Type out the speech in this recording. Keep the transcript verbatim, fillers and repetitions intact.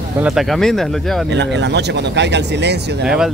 Con la tacamina lo llevan. En la, en la noche cuando caiga el silencio de la...